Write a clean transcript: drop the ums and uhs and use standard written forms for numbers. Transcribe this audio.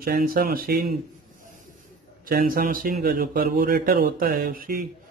Chainsaw machine का जो carburettor होता है उसी।